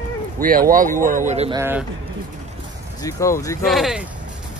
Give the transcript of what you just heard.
We at Wally World with it, man. G Cole, G Cole. Hey.